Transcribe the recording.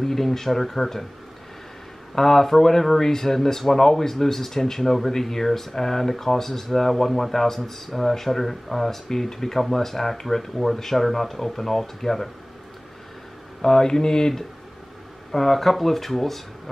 Leading shutter curtain. For whatever reason, this one always loses tension over the years, and it causes the 1/1000th shutter speed to become less accurate, or the shutter not to open altogether. You need a couple of tools.